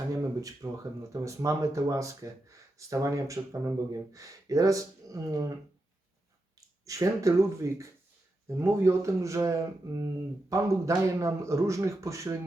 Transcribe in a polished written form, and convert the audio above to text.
Przestaniemy być prochem, natomiast mamy tę łaskę stawania przed Panem Bogiem. I teraz święty Ludwik mówi o tym, że Pan Bóg daje nam różnych pośredników.